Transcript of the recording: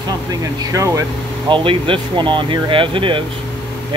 Something and show it. I'll leave this one on here as it is.